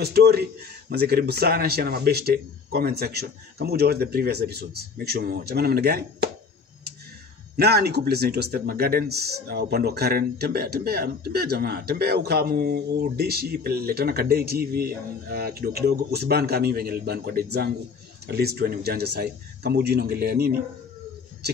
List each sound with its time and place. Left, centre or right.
0.0 s speech: right
7.5 s speech: right